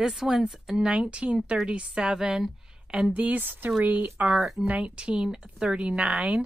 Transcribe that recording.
This one's 1937, and these three are 1939.